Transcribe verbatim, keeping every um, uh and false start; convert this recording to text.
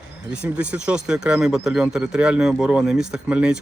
вісімдесят шостий окремий батальйон територіальної оборони міста Хмельницького.